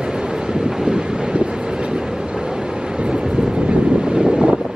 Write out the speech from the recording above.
(no speech)